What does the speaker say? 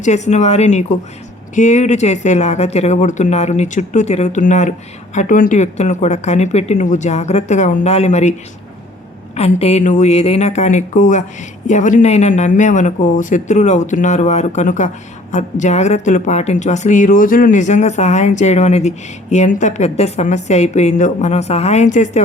చేసిన వారే నీకు కీడు చేసేలాగా తిరగబడుతున్నారు, నీ చుట్టూ తిరుగుతున్నారు. అటువంటి వ్యక్తులను కూడా కనిపెట్టి నువ్వు జాగ్రత్తగా ఉండాలి. మరి అంటే నువ్వు ఏదైనా కానీ ఎక్కువగా ఎవరినైనా నమ్మావనుకో శత్రువులు అవుతున్నారు వారు. కనుక జాగ్రత్తలు పాటించు. అసలు ఈ రోజుల్లో నిజంగా సహాయం చేయడం అనేది ఎంత పెద్ద సమస్య అయిపోయిందో. మనం సహాయం చేస్తే.